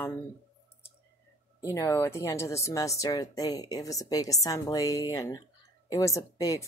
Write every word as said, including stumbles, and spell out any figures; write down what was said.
Um, you know, at the end of the semester, they it was a big assembly, and it was a big